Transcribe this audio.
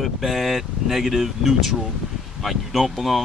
Bad, negative, neutral, like you don't belong.